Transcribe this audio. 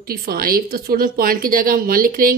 5। तो student point की जगह हम 1 लिख लेंगे।